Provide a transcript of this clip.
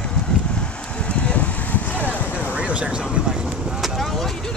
Shut up. Radio Shack or something like. Why you do that?